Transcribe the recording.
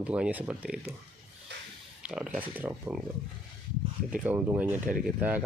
Keuntungannya seperti itu kalau dikasih cerobong itu. Jadi keuntungannya dari kita.